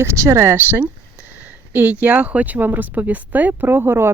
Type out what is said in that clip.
Черешень. І я хочу вам розповісти про город.